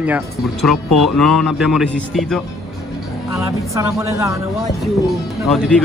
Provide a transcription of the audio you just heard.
Purtroppo non abbiamo resistito alla pizza napoletana, voglio. No, ti dico.